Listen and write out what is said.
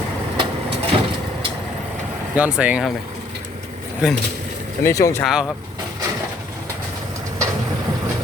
ย้อนแสงครับเนี่ย เป็น อันนี้ช่วงเช้าครับ